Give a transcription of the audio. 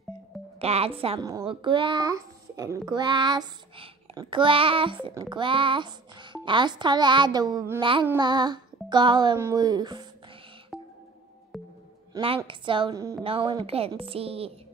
Add some more grass and grass and grass and grass. Now it's time to add the magma golem roof. So no one can see.